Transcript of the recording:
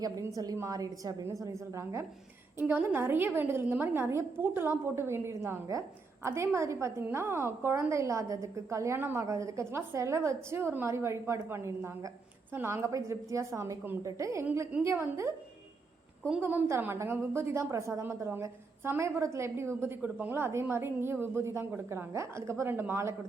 அப்படின்னு சொல்லி மாறிடுச்சு அப்படின்னு சொல்லி சொல்கிறாங்க. இங்கே வந்து நிறைய வேண்டுதல், இந்த மாதிரி நிறைய பூட்டுலாம் போட்டு வேண்டியிருந்தாங்க. அதே மாதிரி பார்த்திங்கன்னா குழந்தை இல்லாததுக்கு, கல்யாணம் ஆகாததுக்கு, அதுக்கெல்லாம் சிலை வச்சு ஒரு மாதிரி வழிபாடு பண்ணியிருந்தாங்க. ஸோ நாங்கள் போய் திருப்தியாக சாமி கும்பிட்டுட்டு எங்களுக்கு இங்கே வந்து குங்குமம் தர மாட்டாங்க, விபூதி தான் பிரசாதமாக தருவாங்க. சமயபுரத்தில் எப்படி விபூதி கொடுப்பாங்களோ அதே மாதிரி இங்கேயும் விபூதி தான் கொடுக்குறாங்க. அதுக்கப்புறம் 2 மாலை.